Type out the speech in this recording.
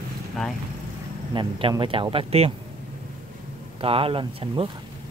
Đây, nằm trong cái chậu bát tiên, có lên xanh mướt.